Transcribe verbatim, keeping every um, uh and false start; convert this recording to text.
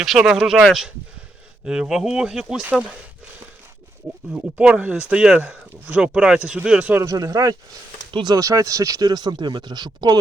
Якщо нагружаєш е, вагу якусь там, у- упор стає, вже опирається сюди, ресори вже не грають, тут залишається ще чотири сантиметри. Щоб коло.